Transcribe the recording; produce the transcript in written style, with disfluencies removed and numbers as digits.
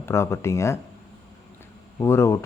ப்ராப்பர்ட்டிங்க. ஊரை.